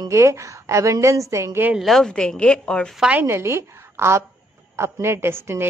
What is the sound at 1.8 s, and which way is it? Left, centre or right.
A woman's voice, centre.